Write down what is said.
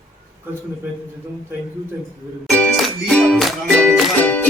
కలుసుకునే ప్రయత్నం చేద్దాం. Thank you, thank you very much. Just lead up the run out as well.